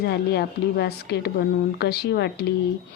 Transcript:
झाली आपली बास्केट बनवून, कशी वाटली?